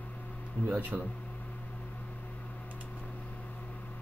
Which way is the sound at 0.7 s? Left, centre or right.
Right.